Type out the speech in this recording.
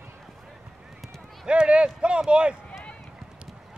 There it is. Come on, boys.